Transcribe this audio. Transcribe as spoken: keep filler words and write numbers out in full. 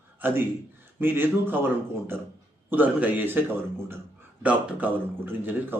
అది మీరేదో కావాలనుకుంటారు. ఉదాహరణకు ఐఏఎస్ఏ కావాలనుకుంటారు, డాక్టర్ కావాలనుకుంటారు, ఇంజనీర్ కావాలి.